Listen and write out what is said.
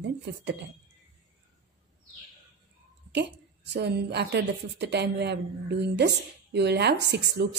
Then fifth time. Okay, so after the fifth time we have doing this, you will have 6 loops.